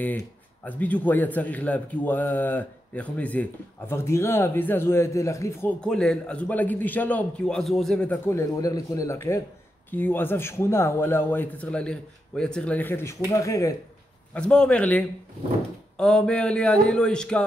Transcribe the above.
אז בדיוק הוא היה צריך, כי הוא, איך קוראים לזה, עבר דירה וזה, אז הוא היה צריך להחליף כולל, אז הוא בא להגיד לי שלום, כי אז הוא עוזב את הכולל, הוא הולך לכולל אחר, כי הוא עזב שכונה, הוא היה צריך ללכת לשכונה אחרת. אז מה אומר לי? אומר לי, אני לא אשכח.